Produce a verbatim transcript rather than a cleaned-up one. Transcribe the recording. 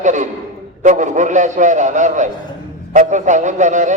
करील तो गुरगुरल्याशिवाय राहणार नाही, असं सांगून जाणारे.